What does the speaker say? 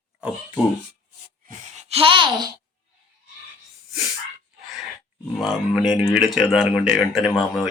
అప్పు. హే. మా అమ్మ, నేను వీడియో చేద్దాం అనుకుంటే వెంటనే మా అమ్మ.